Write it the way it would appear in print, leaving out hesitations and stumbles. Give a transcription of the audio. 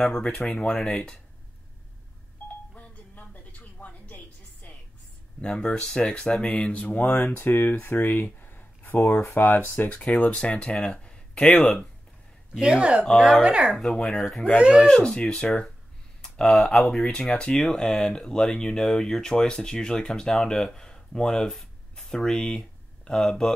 Number between 1 and 8. Random number between 1 and 8 is 6. Number 6. That means 1, 2, 3, 4, 5, 6. Caleb Santana. Caleb, you Caleb, you're our winner. The winner. Congratulations to you, sir. I will be reaching out to you and letting you know your choice. It usually comes down to one of three books.